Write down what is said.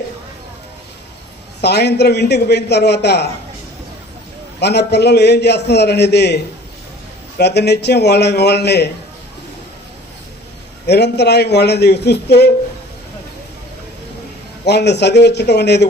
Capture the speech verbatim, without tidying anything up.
సాయంత్రం ఇంటికి పోయిన తర్వాత మన పిల్లలు ఏం చేస్తున్నారు అనేది ప్రతినిత్యం వాళ్ళ వాళ్ళని నిరంతరాయం వాళ్ళని చూస్తూ వాళ్ళని చదివించడం అనేది.